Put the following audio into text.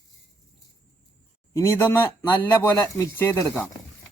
ഇനി ഇതൊന്ന് നല്ല പോലെ മിക്സ് ചെയ്തെടുക്കാം.